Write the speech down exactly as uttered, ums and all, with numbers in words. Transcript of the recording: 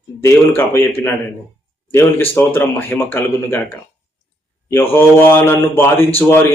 దేవునికి అప్పచెప్పినాడండి. దేవునికి స్తోత్రం, మహిమ కలుగును గాక. యెహోవా, నన్ను బాధించువారు.